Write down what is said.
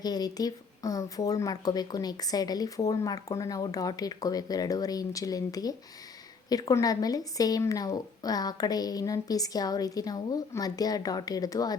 ಈ ರೀತಿ ಫೋಲ್ಡ್ ಮಾಡ್ಕೋಬೇಕು. ನೆಕ್ ಸೈಡಲ್ಲಿ ಫೋಲ್ಡ್ ಮಾಡಿಕೊಂಡು ನಾವು ಡಾಟ್ ಇಟ್ಕೋಬೇಕು 2.5 ಇಂಚು ಲೆಂತ್ಗೆ. ಇಟ್ಕೊಂಡಾದಮೇಲೆ ಸೇಮ್ ನಾವು ಆ ಕಡೆ ಇನ್ನೊಂದು ಪೀಸ್ಗೆ ಯಾವ ರೀತಿ ನಾವು ಮಧ್ಯ ಡಾಟ್ ಹಿಡಿದು.